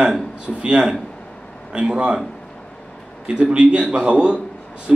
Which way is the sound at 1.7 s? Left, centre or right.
Centre.